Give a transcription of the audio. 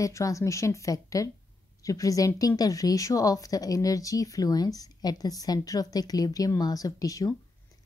The transmission factor representing the ratio of the energy fluence at the center of the equilibrium mass of tissue.